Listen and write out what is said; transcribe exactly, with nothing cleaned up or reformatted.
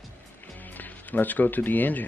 So let's go to the engine.